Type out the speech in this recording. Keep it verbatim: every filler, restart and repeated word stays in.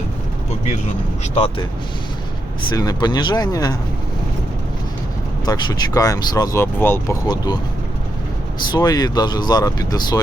По біржам Штати сильне пониження. Так що чекаємо сразу обвал по ходу сої. Даже зараз піде соя.